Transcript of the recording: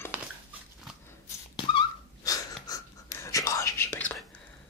Je le range, je fais pas exprès.